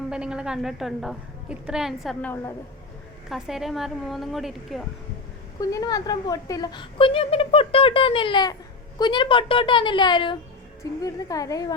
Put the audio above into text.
മുമ്പേ നിങ്ങൾ കണ്ടിട്ടുണ്ടോ ഇത്രയും അനുസരണ ഉള്ളത്? കസേര മാറി മൂന്നും കൂടി ഇരിക്കുക. കുഞ്ഞിന് മാത്രം പൊട്ടില്ല. കുഞ്ഞിന് പൊട്ടോട്ട് വന്നില്ലേ? കുഞ്ഞിന് പൊട്ടോട്ട് വന്നില്ല ആരും? ചിങ്കു ഇരുന്ന് കരയുവാ.